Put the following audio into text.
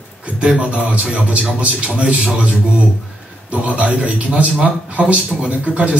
그때마다 저희 아버지가 한 번씩 전화해 주셔가지고 너가 나이가 있긴 하지만 하고 싶은 거는 끝까지.